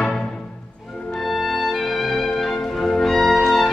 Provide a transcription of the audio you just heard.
(no speech)